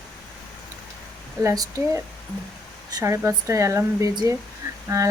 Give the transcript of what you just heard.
লাস্টে 5:30টায় অ্যালার্ম বেজে।